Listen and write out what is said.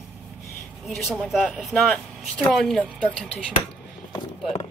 Eat or something like that. If not, just throw on, you know, Dark Temptation. But.